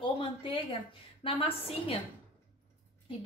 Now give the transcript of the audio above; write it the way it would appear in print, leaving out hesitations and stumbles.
Ou manteiga na massinha. E